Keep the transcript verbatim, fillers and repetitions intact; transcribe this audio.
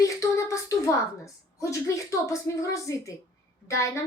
Й хто напастував нас, хоч би й хто посмів грозити, дай нам.